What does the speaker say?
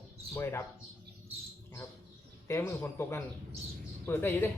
บ่ได้ดับ นะครับ แต่มื้อฝนตกนั่น เปิดได้อยู่เด้